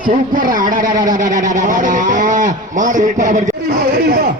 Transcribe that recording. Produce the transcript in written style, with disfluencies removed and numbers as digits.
Super. மாடு.